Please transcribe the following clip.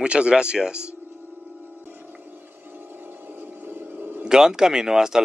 Muchas gracias. Gaunt caminó hasta